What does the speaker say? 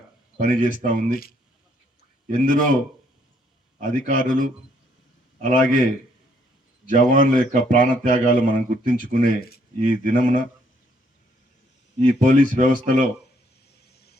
పనిచేస్తూ ఉంది. ఎందరో అధికారులు అలాగే జవాన్ల యొక్క ప్రాణత్యాగాలు మనం గుర్తించుకునే ఈ దినమున ఈ పోలీస్ వ్యవస్థలో.